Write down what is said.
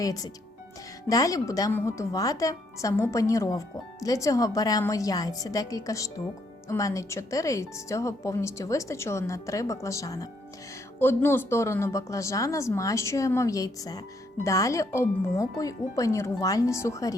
30. Далі будемо готувати саму паніровку. Для цього беремо яйця, декілька штук. У мене 4, і з цього повністю вистачило на 3 баклажана. Одну сторону баклажана змащуємо в яйце, далі обмокуй у панірувальні сухарі.